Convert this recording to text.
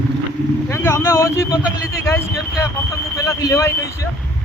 કેમ કે અમે ઓછી પતંગ લીધી ગાઈસ, કેમ કે પતંગ પહેલાથી લેવાઈ ગઈ છે.